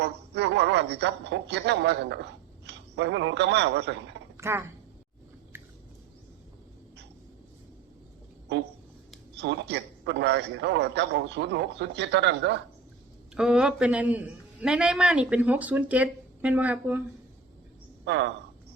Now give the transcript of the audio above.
เรื่องว่าสิจับ67นำมาซั่นดอกมันหนก็มาว่าซั่น ค่ะ 607เพิ่นว่าสิเขาก็จับเอา06 07เท่านั้นเด้อ โอ้เป็นอันในมานี่เป็น607แม่นบ่ครับปู่ อ่า